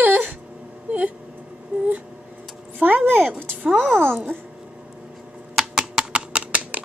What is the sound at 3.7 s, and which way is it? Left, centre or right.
Babbling, right.